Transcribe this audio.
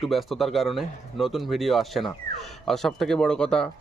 একটু ব্যস্ততার কারণে নতুন ভিডিও আসছে না। আর সবথেকে বড় কথা,